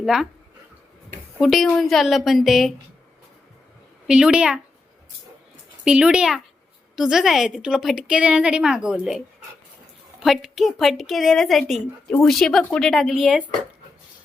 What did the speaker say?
ला कुठे घेऊन चाललं पण ते? पिलुड्या, पिलुड्या, तुझंच आहे ते. तुला फटके देण्यासाठी मागवलंय. फटके, फटके देण्यासाठी. उशी बघ कुठे टाकली आहेस.